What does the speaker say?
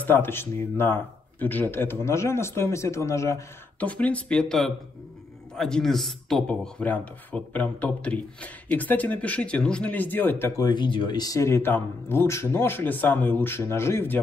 Достаточный на бюджет этого ножа, на стоимость этого ножа, то, в принципе, это один из топовых вариантов, вот прям топ-3. И, кстати, напишите, нужно ли сделать такое видео из серии там «Лучший нож» или «Самые лучшие ножи» в